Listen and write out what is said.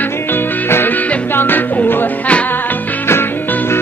Sipped on the poorhouse.